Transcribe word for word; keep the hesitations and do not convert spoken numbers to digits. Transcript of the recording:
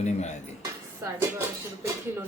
मिळाली. साडेबाराशे रुपये किलो.